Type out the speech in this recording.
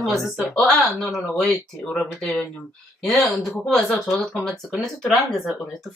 Oh, ah, no, wait, urabireba nyuma. Nyine ndi kukubaza utubazo tw'amatsiko, nituturangiza urahita.